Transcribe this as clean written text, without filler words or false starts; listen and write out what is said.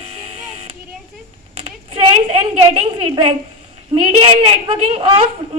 Sharing the experiences with friends and getting feedback. Media and networking of